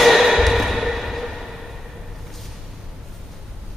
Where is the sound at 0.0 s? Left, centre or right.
Centre.